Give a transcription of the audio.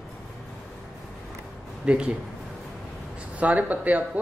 देखिए सारे पत्ते आपको।